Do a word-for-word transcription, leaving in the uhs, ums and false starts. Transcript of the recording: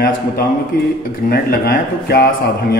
मैं आज बताऊंगा कि ग्रेनाइट लगाएं तो क्या सावधानियां।